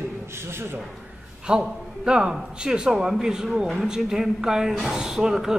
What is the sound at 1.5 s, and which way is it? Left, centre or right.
Speech, centre.